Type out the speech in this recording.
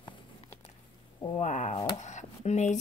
Wow. Amazing.